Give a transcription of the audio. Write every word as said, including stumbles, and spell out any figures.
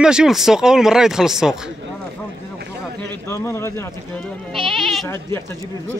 ماشي ولد السوق، أول مرة يدخل السوق. أنا فهمت، كاين الضمان غادي نعطيك الساعة دي حتى تجيب لي الفلوس.